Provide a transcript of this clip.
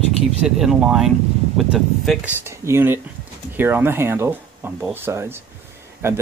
Which keeps it in line with the fixed unit here on the handle on both sides. And